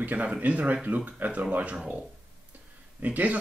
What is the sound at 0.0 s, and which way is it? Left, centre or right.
Speech, right.